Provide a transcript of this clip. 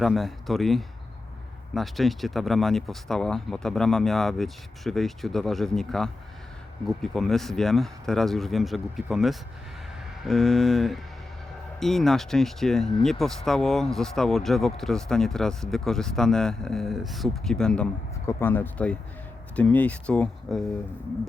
Bramę Torii. Na szczęście ta brama nie powstała, bo ta brama miała być przy wejściu do warzywnika. Głupi pomysł, wiem. Teraz już wiem, że głupi pomysł. I na szczęście nie powstało. Zostało drzewo, które zostanie teraz wykorzystane. Słupki będą wkopane tutaj w tym miejscu.